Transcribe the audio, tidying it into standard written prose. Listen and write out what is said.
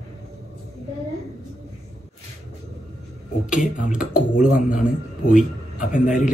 Okay, അവൾക്ക് call വന്നാണ് പോയി. അപ്പം എന്തായാലും.